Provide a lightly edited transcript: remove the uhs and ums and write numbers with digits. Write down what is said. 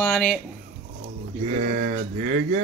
On it. Oh, yeah, there you go.